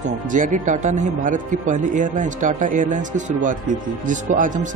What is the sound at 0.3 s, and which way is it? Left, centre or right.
Speech, right.